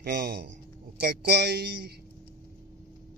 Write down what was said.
哦，乖乖。